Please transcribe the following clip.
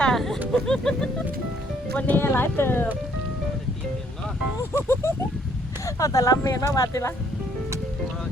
วันนี้หลายเติบ ตีเป็นเนาะ เอาแต่ละเมนมาวัดติละ